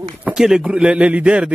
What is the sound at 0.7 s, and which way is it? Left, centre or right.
Speech, centre.